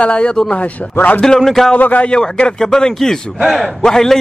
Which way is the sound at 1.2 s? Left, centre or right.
Centre.